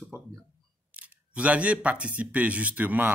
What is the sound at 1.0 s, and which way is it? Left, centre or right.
Speech, centre.